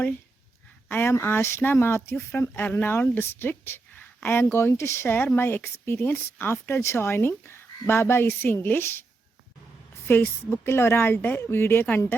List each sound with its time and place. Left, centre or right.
0.9 s speech: left
2.5 s a woman's voice: left
10.1 s a woman's voice: left